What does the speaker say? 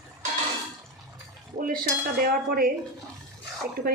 ওলের শাকটা দেওয়ার পরে একটুখানি।